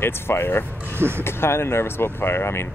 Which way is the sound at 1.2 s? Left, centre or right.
Left.